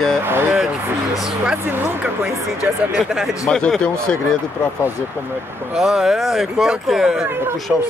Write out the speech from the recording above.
É difícil. Quase nunca coincide essa verdade. Mas eu tenho um segredo para fazer como é que coincide. Ah, é? E qual Então que é? É puxar o